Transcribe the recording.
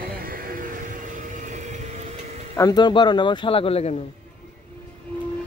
আমি তোমার বড় না, আমার শালা করলে কেন?